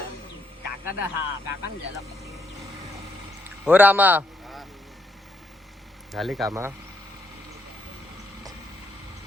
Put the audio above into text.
काका हा काका द्यायला. हो रामा, झाली कामा.